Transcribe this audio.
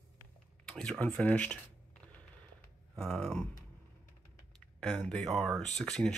These are unfinished, and they are 16-inch.